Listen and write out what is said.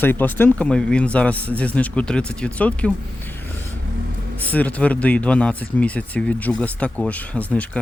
Цей пластинками, він зараз зі знижкою 30%. Сир твердий 12 місяців від Джугас, також знижка.